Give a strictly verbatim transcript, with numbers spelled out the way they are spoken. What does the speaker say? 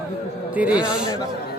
তিরিশ।